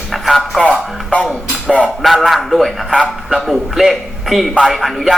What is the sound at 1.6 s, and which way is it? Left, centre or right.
Music, left.